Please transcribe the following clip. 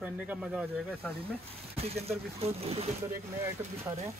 पहनने का मजा आ जाएगा इस साड़ी में। इसी के अंदर विस्कोस बूटी के अंदर एक नया आइटम दिखा रहे हैं।